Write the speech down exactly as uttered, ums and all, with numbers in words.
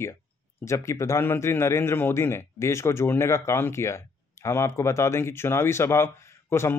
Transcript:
जबकि प्रधानमंत्री नरेंद्र मोदी ने देश को जोड़ने का काम किया है। हम आपको बता दें कि चुनावी सभा को।